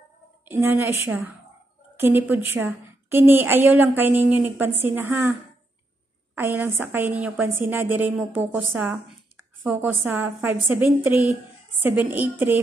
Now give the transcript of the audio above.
Inana siya. Kini pud siya. Kini ayaw lang kay ninyo nigpansina ha. Ayaw lang sa kay ninyo pansina, dire mo focus sa 573, 783.